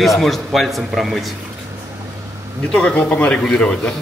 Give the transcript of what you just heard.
Рис может пальцем промыть. Не то, как клапана регулировать, да?